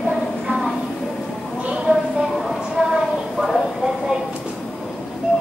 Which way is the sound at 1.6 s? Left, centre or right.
Centre.